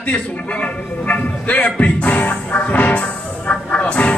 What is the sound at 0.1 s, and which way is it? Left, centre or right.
A man's voice, left.